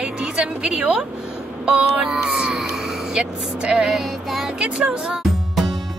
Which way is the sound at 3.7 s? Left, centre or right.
Centre.